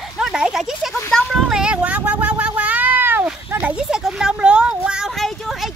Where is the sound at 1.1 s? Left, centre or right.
Centre.